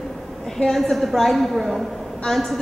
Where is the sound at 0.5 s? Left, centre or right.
Centre.